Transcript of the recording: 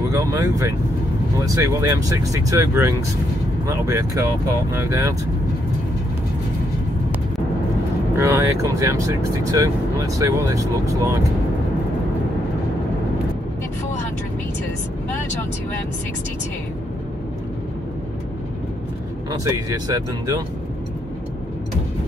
We got moving. Let's see what the M62 brings. That'll be a car park, no doubt. Right, here comes the M62. Let's see what this looks like. In 400 meters, merge onto M62. That's easier said than done.